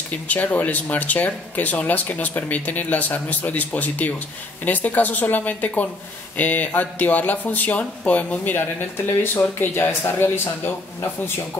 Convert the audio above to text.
Screen Share o el Smart Share, que son las que nos permiten enlazar nuestros dispositivos. En este caso, solamente con activar la función podemos mirar en el televisor que ya está realizando una función.